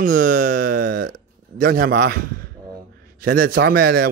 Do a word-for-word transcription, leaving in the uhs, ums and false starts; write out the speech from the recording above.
子两千八，现在咋卖的？